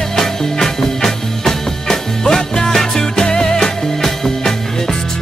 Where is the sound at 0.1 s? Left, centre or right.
Centre.